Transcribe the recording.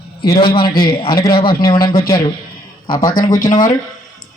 ఈరోజు మనకి అనుగ్రహ భాషణ ఇవ్వడానికి వచ్చారు. ఆ పక్కన కూర్చున్న వారు.